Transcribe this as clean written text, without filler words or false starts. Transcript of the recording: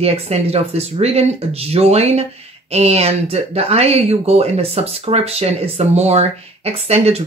The extended of this reading, join. And the higher you go in the subscription is the more extended.